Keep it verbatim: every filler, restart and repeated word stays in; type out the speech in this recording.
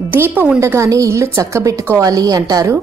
దీపం ఉండగానే ఇల్లు చక్కబెట్టుకోవాలి అంటారు.